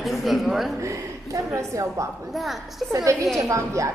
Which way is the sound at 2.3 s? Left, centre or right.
Centre.